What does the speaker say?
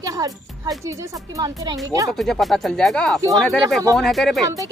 क्या हर चीजें सबकी मानते रहेंगे क्या? वो तो तुझे पता चल जाएगा। फोन है तेरे पे, फोन है तेरे पे। हम पे।